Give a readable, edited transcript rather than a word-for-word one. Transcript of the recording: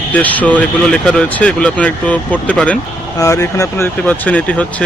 উদ্দেশ্য এগুলো লেখা রয়েছে, এগুলো আপনারা একটু পড়তে পারেন। আর এখানে আপনারা দেখতে পাচ্ছেন এটি হচ্ছে